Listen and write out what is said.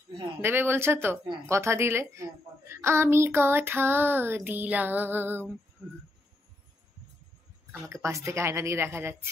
দেবে বলছো তো? কথা দিলে? আমি কথা দিলাম। আমাকে পাশ থেকে আয়না দিয়ে দেখা যাচ্ছে।